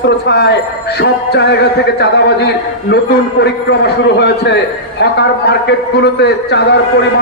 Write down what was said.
ছত্রছায়ায় সব জায়গা থেকে চাঁদাবাজির নতুন পরিক্রমা শুরু হয়েছে। হকার মার্কেটগুলোতে চাঁদার পরিমাণ।